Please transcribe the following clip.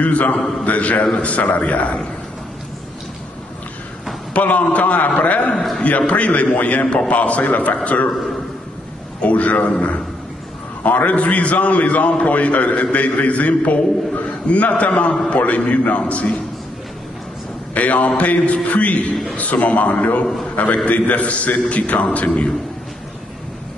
2 ans de gel salarial. Pas longtemps après, il a pris les moyens pour passer la facture aux jeunes, en réduisant les impôts, notamment pour les mieux nantis. Et on paie depuis ce moment-là avec des déficits qui continuent.